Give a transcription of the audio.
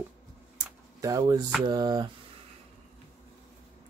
That was